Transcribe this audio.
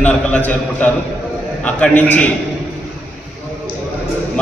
కల్లా చేరుకుంటారు. అక్కడి నుంచి.